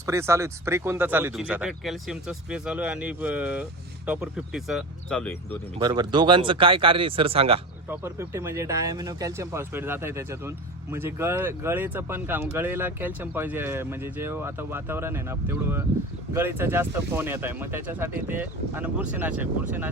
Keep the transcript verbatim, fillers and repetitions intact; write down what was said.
Spray चालू आहे, spray कोणता चालू आहे तुमचा आता? चिलेटेड कॅल्शियमचा स्प्रे चालू आहे आणि टॉपर फिफ्टीचा चालू आहे, दोन्ही mix. बरोबर, दोघांचं काय कार्य आहे सर सांगा. टॉपर फिफ्टी म्हणजे डायमिनो कॅल्शियम फॉस्फेट जात आहे त्याच्यातून, म्हणजे गळ गळेचं पण काम, गळेला कॅल्शियम पाहिजे, म्हणजे जे आता वातावरण आहे ना तेवढं गळीचा जास्त फोन येत आहे, मग त्याच्यासाठी ते. आणि बुरशीनाशक बुरशीनाशक.